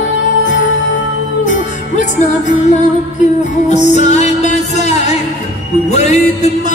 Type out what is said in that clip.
It's not like you're home. Side by side, we wait the.